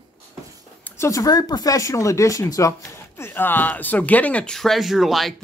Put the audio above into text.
So it's a very professional edition. So getting a treasure like